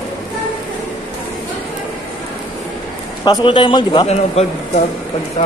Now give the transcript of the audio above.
Pasok ulit tayo mall, di ba? Ano, pag.